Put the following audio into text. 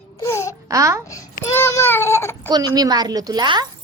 आ? कोणी मी मारलं तुला?